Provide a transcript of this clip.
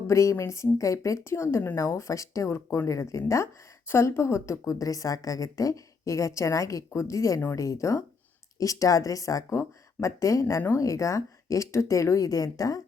ಕೊಬ್ಬರಿ, ಮೆಣಸಿನ್ಕಾಯಿ ಪ್ರತಿಯೊಂದನ್ನು ನಾವು ಫಸ್ಟೇ ಹುರ್ಕೊಂಡಿರೋದ್ರಿಂದ ಸ್ವಲ್ಪ ಹೊತ್ತು ಕುದ್ರೆ ಸಾಕಾಗುತ್ತೆ. ಈಗ ಚೆನ್ನಾಗಿ ಕುದ್ದಿದೆ ನೋಡಿ ಇದು. ಇಷ್ಟಾದರೆ ಸಾಕು. ಮತ್ತು ನಾನು ಈಗ ಎಷ್ಟು ತೆಳು ಇದೆ ಅಂತ.